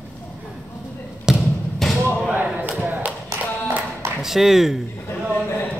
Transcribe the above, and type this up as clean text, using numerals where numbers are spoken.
ナイス。